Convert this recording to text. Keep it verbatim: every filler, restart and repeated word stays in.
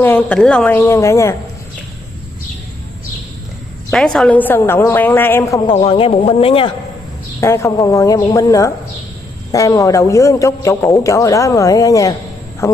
An, tỉnh Long An nha cả nhà. Bán sau lưng sân động Long An, nay em không còn ngồi nghe bụng binh nữa nha. Nay không còn ngồi nghe bụng binh nữa. Nay em ngồi đầu dưới một chút, chỗ cũ chỗ rồi đó em ngồi cả nhà. Không.